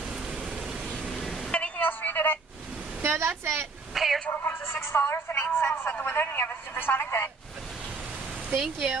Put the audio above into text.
Anything else for you today? No, that's it. Okay, your total comes to $6.08 at the window, and you have a supersonic day. Thank you.